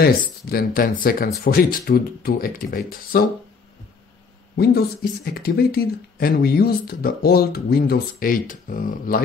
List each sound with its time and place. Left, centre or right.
0.0 s speech: left
5.2 s speech: left